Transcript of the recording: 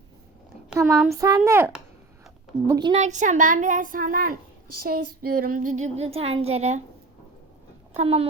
Tamam, sen de bugün akşam ben biraz senden şey istiyorum. Düdüklü tencere. Tamam.